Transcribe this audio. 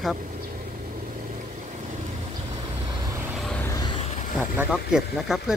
ครับ ตัดแล้วก็เก็บนะครับเพื่อน